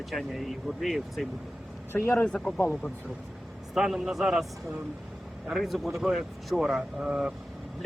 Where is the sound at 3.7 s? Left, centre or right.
Centre.